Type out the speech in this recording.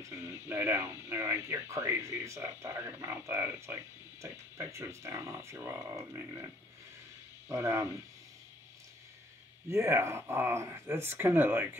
And they don't. They're like, you're crazy, stop talking about that. It's like, take the pictures down off your wall. I mean, but yeah, that's kind of like